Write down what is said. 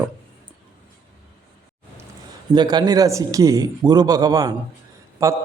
இந்த கன்னிராசிக்கு குரு பகவான் 10.